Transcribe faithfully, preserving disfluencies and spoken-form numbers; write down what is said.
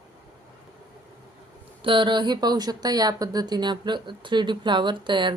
तर हे पाहू शकता, या पद्धतीने आपलं three D flower तयार.